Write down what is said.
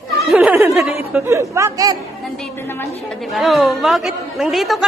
Wala na dito. Bakit? Nandito naman siya, di ba? Oh, bakit? Nandito ka.